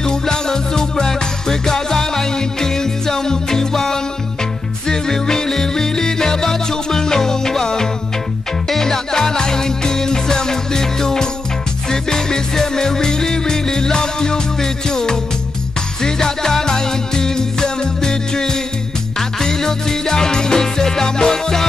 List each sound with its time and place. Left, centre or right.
0.0 s music: left